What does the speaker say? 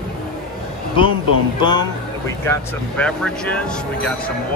Boom, boom, boom. We got some beverages. We got some